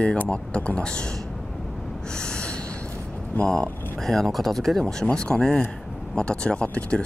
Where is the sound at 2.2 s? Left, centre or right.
Centre.